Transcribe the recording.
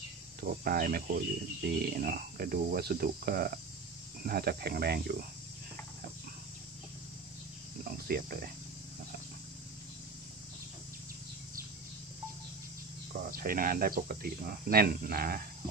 ตัวปลาย micro USB เนาะก็ดูวัสดุก็ น่าจะแข็งแรงอยู่ ครับ ลองเสียบเลยนะครับ ก็ใช้งานได้ปกติเนาะแน่นหนา